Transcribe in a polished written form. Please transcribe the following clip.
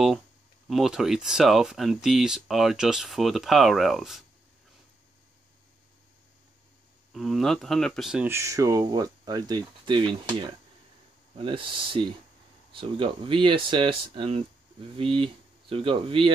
Motor itself, and these are just for the Powerails. I'm not 100% sure what are they doing here. Well, let's see. So we got VSS and V. So we got